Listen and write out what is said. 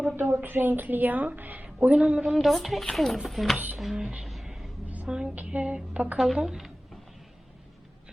Bu dört renkli ya. Oyun hamurunu dört renkli mi istemişler? Sanki bakalım.